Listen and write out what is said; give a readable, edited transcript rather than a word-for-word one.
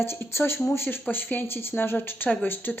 I coś musisz poświęcić na rzecz czegoś, czy